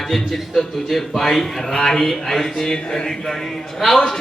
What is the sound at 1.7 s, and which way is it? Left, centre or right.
Speech, left.